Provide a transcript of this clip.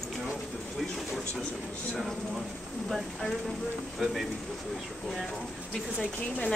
No, the police report says it was sent at 1. But I remember it. But maybe the police report's wrong. Because I came and